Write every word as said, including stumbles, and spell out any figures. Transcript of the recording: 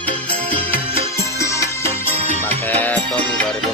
Pakai tom dua ribu.